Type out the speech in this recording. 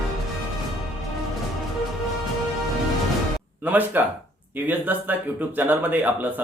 नमस्कार, US Dastak YouTube चॅनलमध्ये आपलं.